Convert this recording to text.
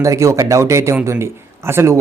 అందరికీ ఒక డౌట్ అయితే ఉంటుంది, అసలు.